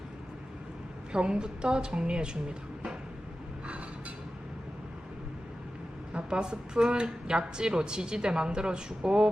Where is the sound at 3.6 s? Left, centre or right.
Right.